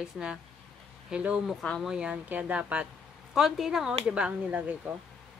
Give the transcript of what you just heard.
Na, hello, mukha mo yan. Kaya dapat, konti lang oh, 'di ba ang nilagay ko?